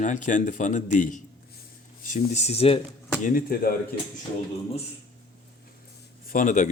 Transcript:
Kendi fanı değil. Şimdi size yeni tedarik etmiş olduğumuz fanı da